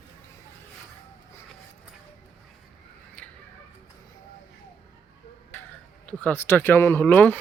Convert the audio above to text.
তো কাজটা কেমন হলো?